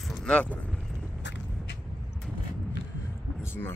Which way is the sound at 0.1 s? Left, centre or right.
Centre.